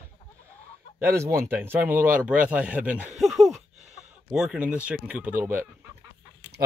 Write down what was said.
That is one thing. Sorry, I'm a little out of breath. I have been working in this chicken coop a little bit.